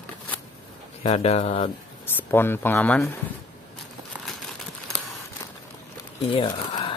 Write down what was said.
Ya, ada spon pengaman. Iya.